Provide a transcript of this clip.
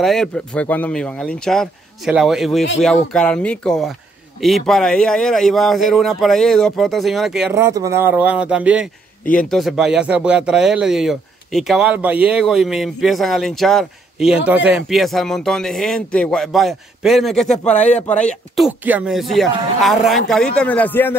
Traer, fue cuando me iban a linchar, fui a buscar al mico, va. Y para ella era, iba a hacer una para ella y dos para otra señora que ya rato me andaba rogando también. Y entonces, vaya, se la voy a traer, le digo yo. Y cabal, va, llego y me empiezan a linchar. Y entonces empieza el montón de gente. Vaya, espérame que este es para ella, para ella. Tusquia, me decía. Arrancadita me la hacían de